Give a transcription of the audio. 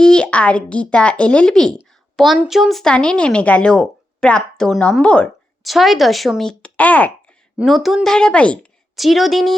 আর Gita LLB পঞ্চম স্থানে নেমে গেল, প্রাপ্ত নম্বর 6.1। নতুন ধারাবাহিক চিরদিনই।